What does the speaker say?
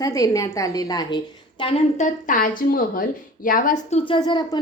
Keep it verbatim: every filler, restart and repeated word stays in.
देण्यात आलेला आहे. त्यानंतर ताजमहल या वास्तूचा जर आपण.